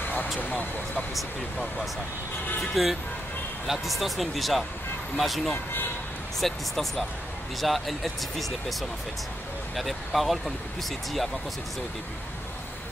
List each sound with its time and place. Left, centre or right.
2.6 s speech: centre
5.5 s speech: left
6.4 s speech: centre
9.8 s speech: centre